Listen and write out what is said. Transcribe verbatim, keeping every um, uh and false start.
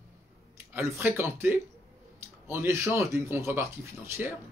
à le fréquenter en échange d'une contrepartie financière.